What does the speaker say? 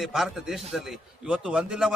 ಭಾರತ ದೇಶದಲ್ಲಿ ಇವತ್ತು ಒಂದಿಲ್ಲ.